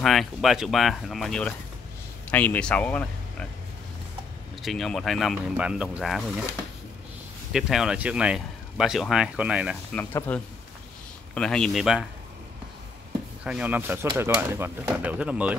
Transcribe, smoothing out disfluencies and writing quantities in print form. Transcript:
2 cũng 3 triệu 3, năm bao nhiêu đây? 2016 các bác này. Đấy. Trình nhau 125 thì bán đồng giá thôi nhé. Tiếp theo là chiếc này 3 triệu 2, con này là năm thấp hơn. Con này 2013. Khác nhau năm sản xuất thôi các bạn, còn rất là đều rất là mới.